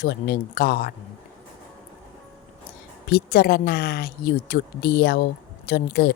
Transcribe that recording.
ส่วนหนึ่งก่อน พิจารณาอยู่จุดเดียวจนเกิด